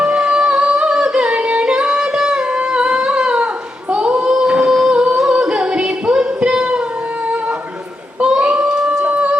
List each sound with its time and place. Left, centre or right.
0.0 s singing: centre
8.2 s child singing: centre